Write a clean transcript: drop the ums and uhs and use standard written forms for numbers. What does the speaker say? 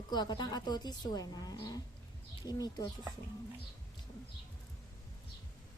กลัวก็ต้องเอาตัวที่สวยนะ ที่มีตัวสวยๆ